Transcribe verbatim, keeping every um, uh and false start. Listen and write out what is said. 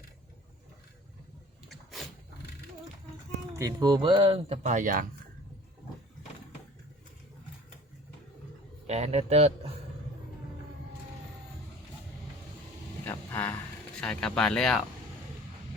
ตีนภูเบิ้งแต่ป่ายาง แกนเติร์ด กลับพาลูกชายกลับบ้านแล้ว